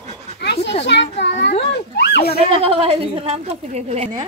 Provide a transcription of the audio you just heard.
নাম তো।